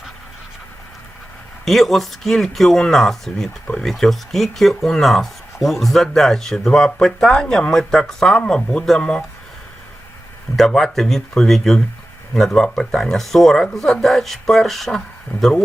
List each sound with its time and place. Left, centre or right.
1.6 s speech: centre
10.6 s speech: centre